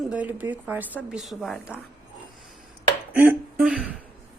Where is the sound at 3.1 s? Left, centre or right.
Centre.